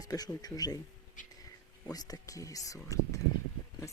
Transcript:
Пішов чужий. Ось такий сорт.